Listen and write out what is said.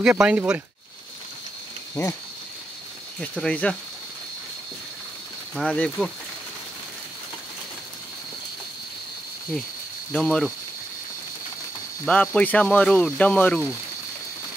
के पानी पर्यो यहाँ यस्तो रहेछ महादेवको। ए डमरू बा पैसा मरु डमरू।